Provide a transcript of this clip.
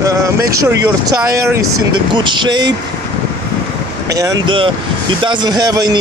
Make sure your tire is in the good shape and it doesn't have any